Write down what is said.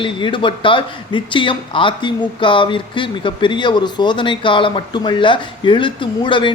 ஈடுபட்டால் நிச்சயம் அதிமுகவிற்கு மிகப்பெரிய ஒரு சோதனை காலம் மட்டுமல்ல, இழுத்து மூட வேண்டும்.